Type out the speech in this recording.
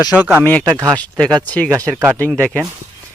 দর্শক, আমি একটা ঘাস দেখাচ্ছি, ঘাসের কাটিং দেখেন।